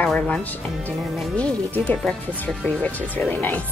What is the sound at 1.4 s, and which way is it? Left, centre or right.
Speech, left.